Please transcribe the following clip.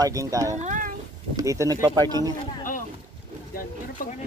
Parking tayo. Dito nagpa-parking. Oo. Pero pag